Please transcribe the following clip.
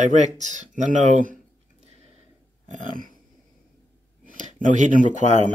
Direct, no hidden requirement.